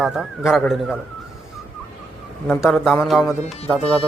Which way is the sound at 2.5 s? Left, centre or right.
Centre.